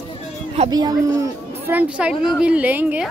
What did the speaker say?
अभी हम front side view भी लेंगे।